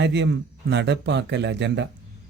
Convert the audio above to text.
കാര്യം നടപ്പാക്കൽ അജണ്ട.